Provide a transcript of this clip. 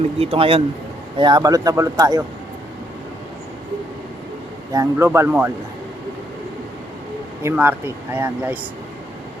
Dito ngayon. Kaya balot na balot tayo. Yan, Global Mall. MRT. Ayan guys.